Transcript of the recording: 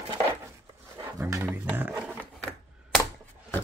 Or maybe not.